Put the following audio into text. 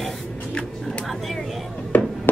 I'm not there yet.